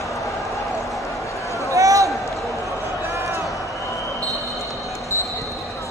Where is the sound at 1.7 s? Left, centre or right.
Right.